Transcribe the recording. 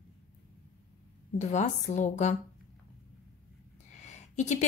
Два слога. И теперь